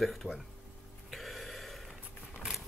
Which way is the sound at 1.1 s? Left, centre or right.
Centre.